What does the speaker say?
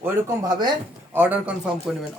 ওইরকমভাবে order confirm করে নেবেন।